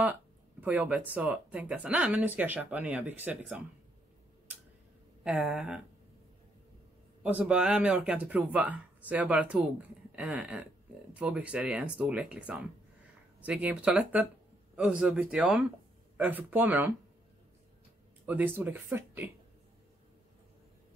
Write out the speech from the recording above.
På jobbet så tänkte jag så här, nej men nu ska jag köpa nya byxor liksom. Och så bara, nej men jag orkar inte prova. Så jag bara tog två byxor i en storlek liksom. Så gick jag in på toaletten och så bytte jag om. Och jag fick på mig dem. Och det är storlek 40.